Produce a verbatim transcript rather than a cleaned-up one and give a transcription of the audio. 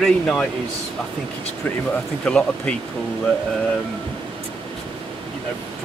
Green Knight is, I think it's pretty much, I think a lot of people, uh, um, you know,